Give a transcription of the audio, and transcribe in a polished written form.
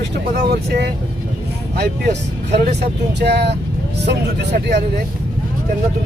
वरिष्ठ पदावरचे IPS Kharade साहेब तुमच्या समजुतीसाठी आलेले आहेत. त्यांना.